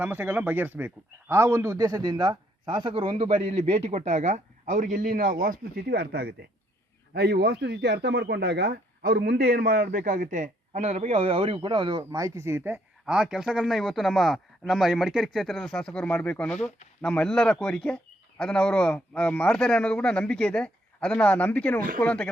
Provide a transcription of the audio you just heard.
ಸಮಸ್ಯೆಗಳನ್ನ ಬಗೆಹರಿಸಬೇಕು. ಆ ಒಂದು ಉದ್ದೇಶದಿಂದ ಶಾಸಕರು ಒಂದು ಬಾರಿ ಇಲ್ಲಿ ಭೇಟಿ ಕೊಟ್ಟಾಗ ಅವ್ರಿಗೆ ಇಲ್ಲಿನ ವಾಸ್ತುಸ್ಥಿತಿ ಅರ್ಥ ಆಗುತ್ತೆ. ಈ ವಾಸ್ತುಸ್ಥಿತಿ ಅರ್ಥ ಮಾಡಿಕೊಂಡಾಗ ಅವರು ಮುಂದೆ ಏನು ಮಾಡಬೇಕಾಗುತ್ತೆ ಅನ್ನೋದ್ರ ಬಗ್ಗೆ ಅವರಿಗೂ ಕೂಡ ಒಂದು ಮಾಹಿತಿ ಸಿಗುತ್ತೆ. ಆ ಕೆಲಸಗಳನ್ನ ಇವತ್ತು ನಮ್ಮ ನಮ್ಮ ಈ ಮಡಿಕೇರಿ ಕ್ಷೇತ್ರದ ಶಾಸಕರು ಮಾಡಬೇಕು ಅನ್ನೋದು ನಮ್ಮೆಲ್ಲರ ಕೋರಿಕೆ. ಅದನ್ನು ಅವರು ಮಾಡ್ತಾರೆ ಅನ್ನೋದು ಕೂಡ ನಂಬಿಕೆ ಇದೆ. ಅದನ್ನು ನಂಬಿಕೆನ ಉಳಿಸ್ಕೊಳ್ಳುವಂಥ.